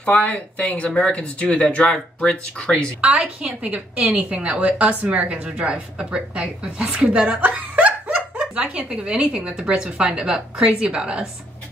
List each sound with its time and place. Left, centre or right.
0.0 s speech: left
3.0 s a woman's voice: right
7.3 s snicker: right
8.9 s a woman's voice: centre